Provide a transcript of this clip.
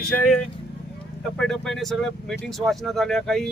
विषय टप्प्याटप्प्याने सगळ्या मीटिंग्स वाचण्यात आल्या. काही.